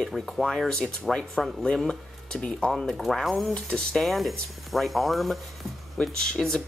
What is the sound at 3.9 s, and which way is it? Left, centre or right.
Speech, centre.